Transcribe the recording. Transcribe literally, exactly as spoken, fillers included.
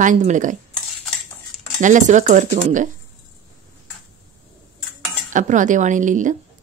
காய்ந்த மிளகாய் நல்லா சிவக்க வறுத்துக்கோங்க. அப்புறம் அதே வானிலையில்.